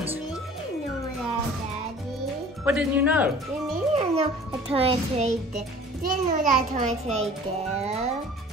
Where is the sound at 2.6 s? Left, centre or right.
Centre.